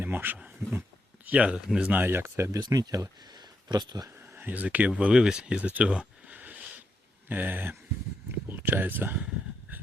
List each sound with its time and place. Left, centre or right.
0.0 s speech: right
1.2 s speech: centre
1.9 s speech: right
2.6 s speech: right
4.1 s speech: right